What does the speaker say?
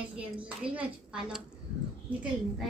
दिल में छुपा लो, निकल नहीं पाए।